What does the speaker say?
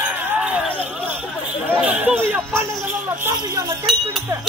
தூவிய பாண்டங்கள் எல்லாம் தவியான கைப்பிடித்த.